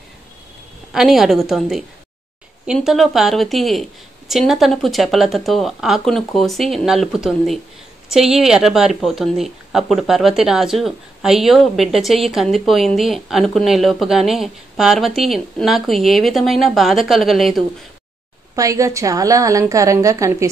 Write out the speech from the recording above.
అని అడుగుతుంది. ఇంతలో పార్వతి చిన్నతనపు చపలతతో ఆకును కోసి నలుపుతుంది. చెయ్యి ఎర్రబారిపోతుంది. అప్పుడు పర్వతరాజు అయ్యో బిడ్డ చెయ్యి కందిపోయింది అనుకునే లోపుగానే పార్వతి నాకు ఏ విధమైన బాధ కలగలేదు, పైగా చాలా అలంకారంగా కనిపిస్తుంది.